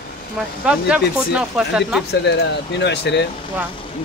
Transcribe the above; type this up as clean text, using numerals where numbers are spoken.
مرحبا بكاع خوتنا وخواتاتنا. عندي بيبسا دايرة 22. واه.